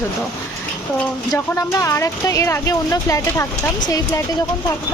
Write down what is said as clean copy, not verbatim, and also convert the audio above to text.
হতো। তো যখন আমরা আর একটা এর আগে অন্য ফ্ল্যাটে থাকতাম, সেই ফ্ল্যাটে যখন থাকতাম।